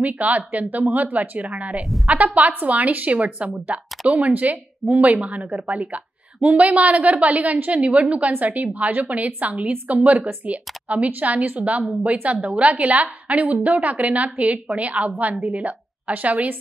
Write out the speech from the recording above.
भूमिका अत्यंत महत्वाची राहणार आहे. आता पाचवा आणि शेवटचा मुद्दा तो म्हणजे मुंबई महानगरपालिका. मुंबई महानगरपालिकांच्या निवडणुकांसाठी भाजपने चांगलीच कंबर कसली आहे. अमित शहानी सुद्धा मुंबईचा दौरा केला आणि उद्धव ठाकरेंना थेटपणे आव्हान दिलेलं. अशावेळी